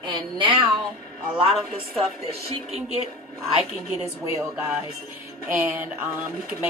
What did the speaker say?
And now a lot of the stuff that she can get, I can get as well, guys. And we can make